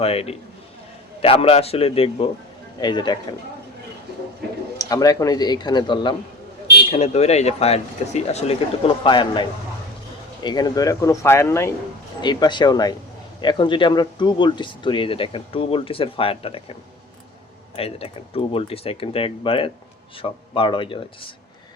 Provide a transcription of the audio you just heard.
এডি। তা আমরা আসলে দেখব, এই যে দেখেন, আমরা এখন এই যে এখানে ধরলাম, এখানে দইরা এই যে ফায়ার দিতেছি, আসলে কিন্তু কোনো ফায়ার নাই, এখানে দইরা কোনো ফায়ার নাই, এই পাশেও নাই। এখন যদি আমরা 2 ভোল্টেজ ধরি, এই যে দেখেন 2 ভোল্টেজের ফায়ারটা দেখেন, এই যে দেখেন 2 ভোল্টেজ কিন্তু একবারে সব 12টা বেজে যাইতেছে।